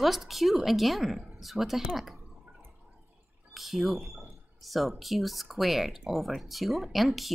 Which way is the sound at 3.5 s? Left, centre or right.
Centre.